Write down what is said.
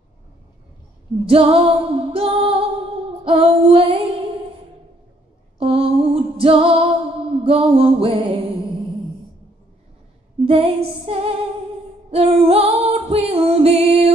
Don't go away, oh, don't go away. They say the road will be.